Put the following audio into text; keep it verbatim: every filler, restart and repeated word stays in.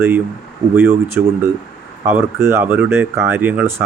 ഉപയോഗിച്ചുകൊണ്ട് അവർക്ക് അവരുടെ കാര്യങ്ങൾ.